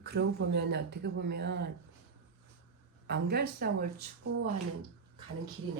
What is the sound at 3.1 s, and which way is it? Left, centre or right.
Speech, right.